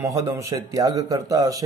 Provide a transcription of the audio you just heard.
મહદઅંશે ત્યાગ કરતા હશે.